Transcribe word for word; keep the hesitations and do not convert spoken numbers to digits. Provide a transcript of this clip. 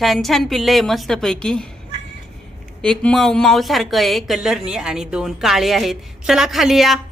छान छान पिल्ल आहे मस्तपैकी. एक माऊ माऊ सारखं आहे कलरनी आणि दोन काळे आहेत. चला खाली या.